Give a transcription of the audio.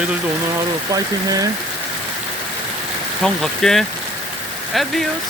너희들도 오늘 하루 파이팅해. 형 갈게. Adiós.